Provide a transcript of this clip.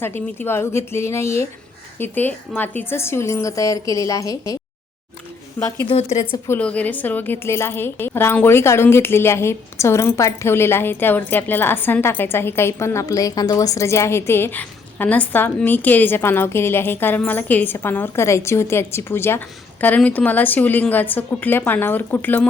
साठी मी ती वाळू घेतलेली नाही आहे. इथे मातीचं शिवलिंग तयार केलेलं आहे. बाकी धोत्र्याचं फुल वगैरे सर्व घेतलेलं आहे. रांगोळी काढून घेतलेली आहे. चौरंग पाट ठेवलेला आहे. त्यावरती आपल्याला आसन टाकायचं आहे. काही पण आपलं एखादं वस्त्र जे आहे ते नसता मी केळीच्या पानावर केलेले आहे, कारण मला केळीच्या पानावर करायची होती आजची पूजा. कारण मी तुम्हाला शिवलिंगाचं कुठल्या पानावर कुठलं.